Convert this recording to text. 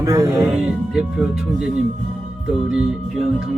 우리 대표 총재님 또 우리 귀한.